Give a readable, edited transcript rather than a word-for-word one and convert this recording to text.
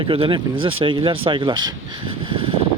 Köyden hepinize sevgiler, saygılar.